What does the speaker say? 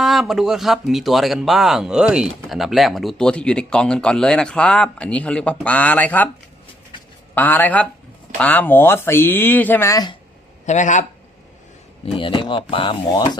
มาดูกันครับ มีตัวอะไรกันบ้าง เอ้ย อันดับแรกมาดูตัวที่อยู่ในกล่องกันก่อนเลยนะครับ อันนี้เขาเรียกว่าปลาอะไรครับ ปลาอะไรครับ ปลาหมอสีใช่ไหมใช่ไหมครับ นี่เรียกว่าปลาหมอ